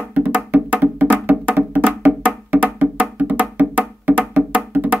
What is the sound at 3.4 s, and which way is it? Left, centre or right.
Music, right.